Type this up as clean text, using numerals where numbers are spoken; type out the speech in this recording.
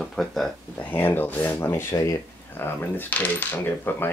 Put the handles in. Let me show you. In this case, I'm going to put my